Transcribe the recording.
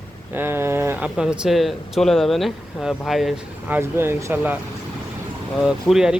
আপনার হচ্ছে চলে যাবেন, ভাই আসবে ইনশাল্লাহ কুরিয়ারি।